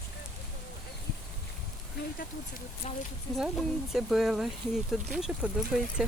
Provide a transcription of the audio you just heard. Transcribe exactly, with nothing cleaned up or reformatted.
Ну і тату це тут мали тут. Радується Бела. Їй тут дуже подобається.